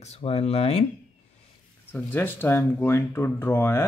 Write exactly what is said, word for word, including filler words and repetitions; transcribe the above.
X Y line. So just I am going to draw a